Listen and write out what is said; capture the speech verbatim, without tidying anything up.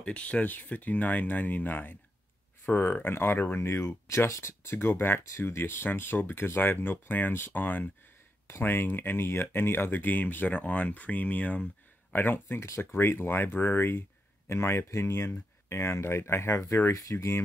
It says fifty-nine ninety-nine for an auto-renew just to go back to the Essential, because I have no plans on playing any, uh, any other games that are on Premium. I don't think it's a great library, in my opinion, and I, I have very few games.